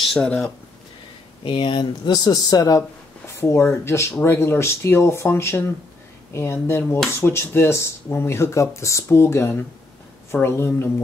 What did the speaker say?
Setup, and this is set up for just regular steel function, and then we'll switch this when we hook up the spool gun for aluminum.